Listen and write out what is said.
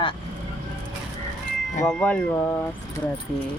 வவ்வால் சூப்பராக இருக்கு.